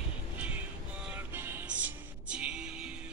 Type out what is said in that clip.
U R S T U.